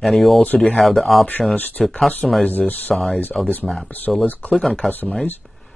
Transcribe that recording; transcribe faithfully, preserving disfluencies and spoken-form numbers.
And you also do have the options to customize the size of this map. So let's click on customize.